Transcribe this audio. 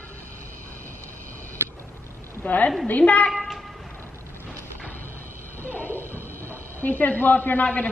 Good, lean back. He says, well, if you're not going to